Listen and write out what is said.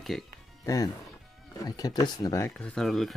Then I kept this in the back because I thought it looked